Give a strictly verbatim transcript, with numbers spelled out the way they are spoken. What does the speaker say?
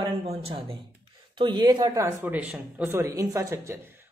पहुंचा दें। तो ये था transportation, sorry infrastructure.